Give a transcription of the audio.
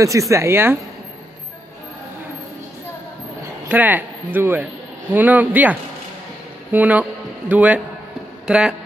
Ci sei, eh? 3, 2, 1, via! 1, 2, 3.